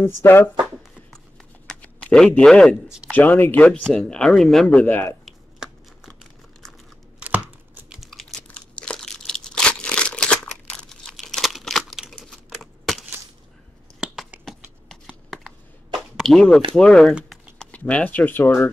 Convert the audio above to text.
And stuff? They did. Johnny Gibson. I remember that. Guy Lafleur, Master Sorter.